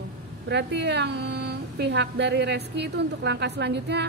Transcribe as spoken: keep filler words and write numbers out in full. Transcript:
Berarti yang pihak dari Reski itu untuk langkah selanjutnya.